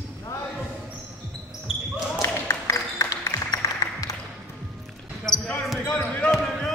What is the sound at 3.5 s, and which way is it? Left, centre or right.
Music, left.